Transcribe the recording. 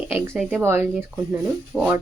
Eggs అయితే boil చేసుకుంటున్నాను. Water.